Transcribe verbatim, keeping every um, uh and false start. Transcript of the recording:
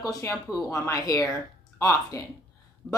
Shampoo on my hair often.